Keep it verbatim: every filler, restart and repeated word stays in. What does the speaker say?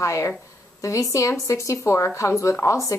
Higher. The V C M sixty-four comes with all six.